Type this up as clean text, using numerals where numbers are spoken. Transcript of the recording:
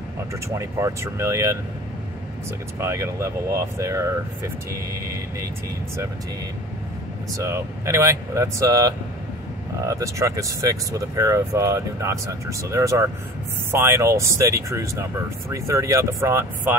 Under 20 parts per million. Looks like it's probably going to level off there, 15, 18, 17. So anyway, that's this truck is fixed with a pair of new knock sensors. So there's our final steady cruise number. 330 out the front, 5.